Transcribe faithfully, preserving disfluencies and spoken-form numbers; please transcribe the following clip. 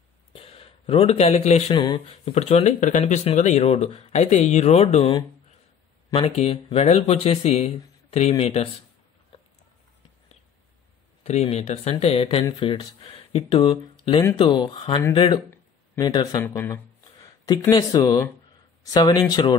Road calculation ఇప్పుడు చూడండి, ఇక్కడ కనిపిస్తుంది కదా ఈ రోడ్డు. అయితే ఈ రోడ్డు మనకి వెడల్పు వచ్చేసి three metres, three metres అంటే టెన్ ఫీట్స్. ఇటు length hundred metres అనుకుందాం. Thickness seven inch road.